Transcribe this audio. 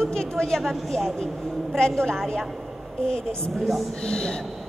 Tutti e due gli avampiedi, prendo l'aria ed espiro.